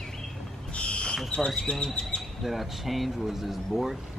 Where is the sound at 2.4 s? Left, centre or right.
Centre.